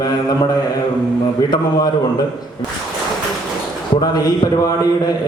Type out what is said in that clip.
നമ്മുടെ വീട്ടമ്മമാരുമുണ്ട്. കൂടാതെ ഈ പരിപാടിയുടെ